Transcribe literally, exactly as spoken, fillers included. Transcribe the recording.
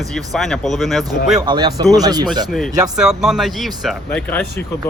З'їв Саня, половину я згубив, але я все одно Дуже наївся. Смачний. Я все одно наївся. Найкращий хот-дог.